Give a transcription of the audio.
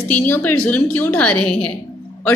फ़लस्तीनियों पर ज़ुल्म क्यों ढा रहे हैं? और।